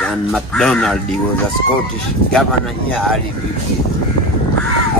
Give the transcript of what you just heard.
And MacDonald, he was a Scottish governor here, ali.